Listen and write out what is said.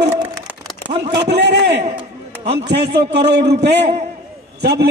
हम कब ले रहे हैं? हम 600 करोड़ रुपए जब।